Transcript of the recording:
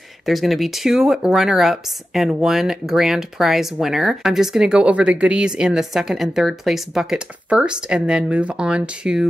There's going to be 2 runner-ups and 1 grand prize winner. I'm just going to go over the goodies in the second and third place bucket first and then move on to